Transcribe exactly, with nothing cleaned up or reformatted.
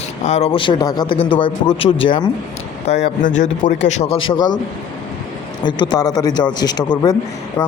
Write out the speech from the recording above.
আর অবশ্যই ঢাকাতে কিন্তু ভাই প্রচুর জ্যাম, তাই আপনার যেহেতু পরীক্ষা সকাল সকাল, একটু তাড়াতাড়ি যাওয়ার চেষ্টা করবেন এবং।